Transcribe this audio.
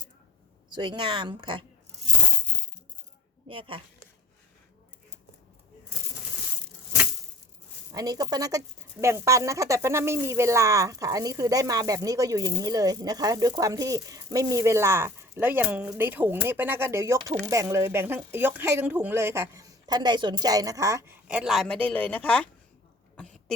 สวยงามค่ะ เนี่ยค่ะ อันนี้ก็ป้านาก็แบ่งปันนะคะ แต่ป้านาไม่มีเวลาค่ะ อันนี้คือได้มาแบบนี้ก็อยู่อย่างนี้เลยนะคะ ด้วยความที่ไม่มีเวลา แล้วอย่างในถุงนี่ป้านาก็เดี๋ยวยกถุงแบ่งเลย แบ่งทั้งยกให้ทั้งถุงเลยค่ะ ท่านใดสนใจนะคะ add ไลน์มาได้เลยนะคะ